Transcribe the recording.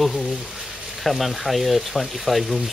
Who come and hire 25 rooms.